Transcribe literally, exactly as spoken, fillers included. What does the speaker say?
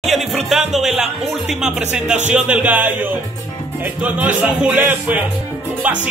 Disfrutando de la última presentación del gallo. Esto no es un julepe, un vacío.